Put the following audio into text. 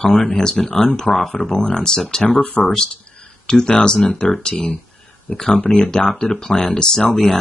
Component has been unprofitable, and on September 1st, 2013, the company adopted a plan to sell the